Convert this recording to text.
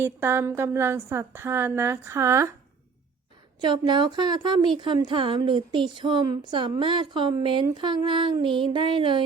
ตามกำลังศรัทธานะคะ จบแล้วค่ะ ถ้ามีคำถามหรือติชม สามารถคอมเมนต์ข้างล่างนี้ได้เลย